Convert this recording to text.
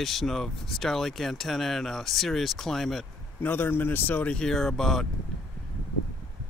Of Starlink antenna in a serious climate. Northern Minnesota here, about